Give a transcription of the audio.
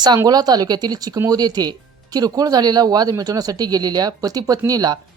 सांगोला तालुक्यातील चिकमहूद येथे किरकोळ झालेला वाद मिटवण्यासाठी गेलेल्या पती पत्नीला.